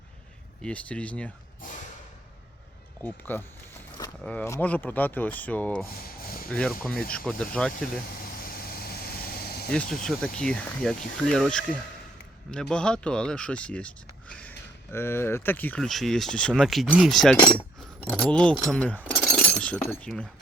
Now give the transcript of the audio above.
Є різні кубка. Можу продати ось лерку мечкодержателі. Є тут все такі, як їх, лерочки. Небагато, але щось є. Такі ключі є ось накидні всякі головками. Ось такими.